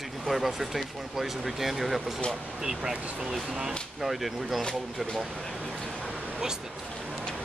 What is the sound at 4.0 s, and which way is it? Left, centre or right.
Speech, centre.